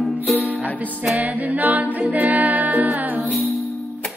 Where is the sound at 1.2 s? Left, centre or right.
Right.